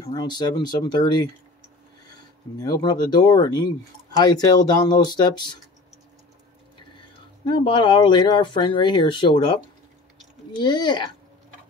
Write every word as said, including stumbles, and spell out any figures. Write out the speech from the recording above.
Around seven, seven thirty. And I opened up the door, and he hightailed down those steps. Now, about an hour later, our friend right here showed up. Yeah.